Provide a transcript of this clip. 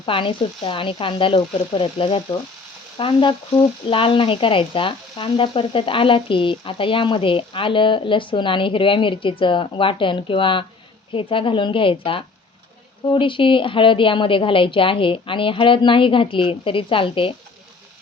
पाणी सुटतं आणि कांदा लवकर परतला जातो. कांदा खूप लाल नाही करायचा. कांदा परतत आला की आता यामध्ये आलं, लसूण आणि हिरव्या मिरचीचं वाटण किंवा ठेचा घालून घ्यायचा. थोडीशी हळद यामध्ये घालायची आहे आणि हळद नाही घातली तरी चालते.